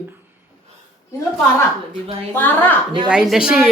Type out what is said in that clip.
നിങ്ങൾ പറ പറ. ഡിവൈന്റെ.